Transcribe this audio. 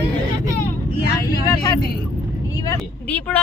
ઈ વાત સાચી. ઈ વાત. દીપડો.